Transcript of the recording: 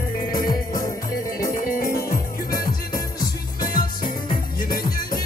Güvercinim süt beyaz, yine geldi.